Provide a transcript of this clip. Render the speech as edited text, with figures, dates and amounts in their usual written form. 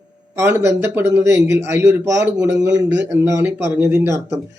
ആണ് ബന്ധപ്പെടുന്നത് എങ്കിൽ അതിലൊരുപാട് ഗുണങ്ങളുണ്ട് എന്നാണ് ഈ പറഞ്ഞതിന്റെ അർത്ഥം.